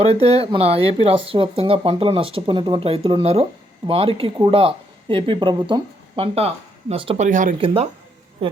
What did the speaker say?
ఎవరైతే మన ఏపీ రాష్ట్ర వ్యాప్తంగా పంటలు నష్టపోయినటువంటి రైతులు ఉన్నారో వారికి కూడా ఏపీ ప్రభుత్వం పంట నష్టపరిహారం కింద.